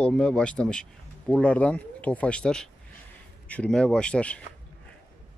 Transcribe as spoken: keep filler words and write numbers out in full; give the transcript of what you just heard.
Olmaya başlamış. Buralardan tofaşlar çürümeye başlar.